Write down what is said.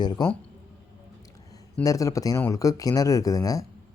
இருக்கும். இந்த இடத்துல பார்த்திங்கன்னா உங்களுக்கு கிணறு இருக்குதுங்க.